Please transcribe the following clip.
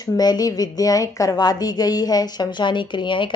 मैली विद्याएं करवा दी गई है, शमशानी क्रियाएं।